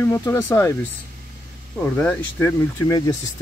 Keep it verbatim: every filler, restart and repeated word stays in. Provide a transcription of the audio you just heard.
Bir motora sahibiz. Burada işte multimedya sistemi.